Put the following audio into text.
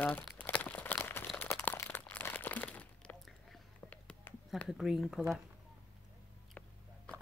It's like a green colour.